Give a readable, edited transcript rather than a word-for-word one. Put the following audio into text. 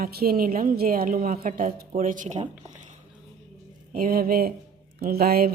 মাখিয়ে নিলাম যে আলু মাখাটা করেছিলাম। এভাবে গায়ে।